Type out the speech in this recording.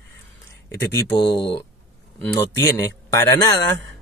Este tipo no tiene para nada.